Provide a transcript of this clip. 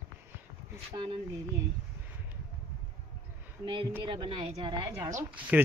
इसका आनंद ले रही है। मेरा बनाया जा रहा है झाड़ू।